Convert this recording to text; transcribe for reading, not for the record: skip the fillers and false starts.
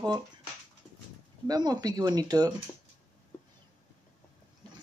Vamos, Piqui bonito.